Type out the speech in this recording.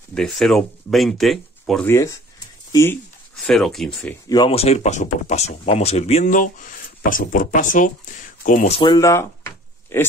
De 0,20 por 10 y 0,15. Y vamos a ir paso por paso. Vamos a ir viendo paso por paso cómo suelda.